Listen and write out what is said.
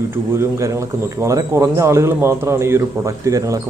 യൂട്യൂബിലും കാര്യങ്ങളൊക്കെ നോക്കി. വളരെ കുറഞ്ഞ ആളുകൾ മാത്രമാണ് ഈ ഒരു പ്രൊഡക്റ്റ് കാര്യങ്ങളൊക്കെ.